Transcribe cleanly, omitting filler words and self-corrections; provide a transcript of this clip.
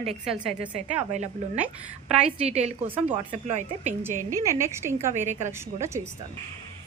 And XL sizes అయితే available ఉన్నాయి. Price detail కోసం వాట్సాప్లో అయితే పింగ్ చేయండి. నేను నెక్స్ట్ ఇంకా వేరే కలెక్షన్ కూడా చూపిస్తాను.